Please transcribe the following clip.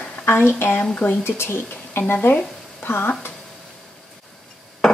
I am going to take another pot.